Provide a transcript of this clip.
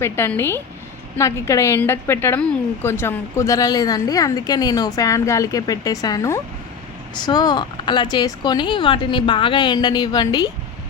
పెట్టండి. నాకు ఇక్కడ ఎండకు పెట్టడం కొంచెం కుదరలేదండి, అందుకే నేను ఫ్యాన్ గాలికే పెట్టేశాను. సో అలా చేసుకొని వాటిని బాగా ఎండనివ్వండి.